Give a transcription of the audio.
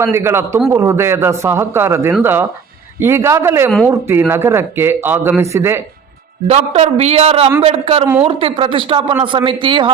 ಸಿಬ್ಬಂದಿಗಳ ತುಂಬು ಹೃದಯದ ಸಹಕಾರದಿಂದ ಈಗಾಗಲೇ ಮೂರ್ತಿ ನಗರಕ್ಕೆ ಆಗಮಿಸಿದೆ. Doctor BR Ambedkar ಮೂರ್ತಿ ಪ್ರತಿಷ್ಠಾಪನಾ ಸಮಿತಿ.